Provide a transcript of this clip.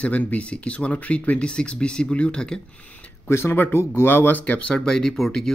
BC, কিছুমানত 326 BC বুলিও থাকে। Question number 2, Goa was captured by the Portuguese.